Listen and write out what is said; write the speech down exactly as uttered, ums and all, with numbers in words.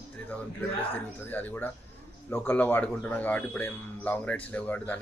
Three thousand kilometres తిరుగుతుంది. అది కూడా లోకల్లో వాడుకుంటున్నాం కాబట్టి ఇప్పుడు ఏం లాంగ్ రైడ్స్ లేవు కాబట్టి దాన్ని.